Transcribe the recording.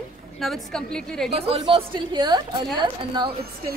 Now it's completely ready. It was almost still here earlier, and now it's still.